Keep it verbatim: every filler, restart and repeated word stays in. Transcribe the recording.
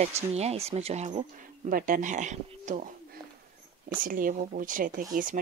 Touch नहीं है, इसमें जो है वो बटन है, तो इसलिए वो पूछ रहे थे कि इसमें।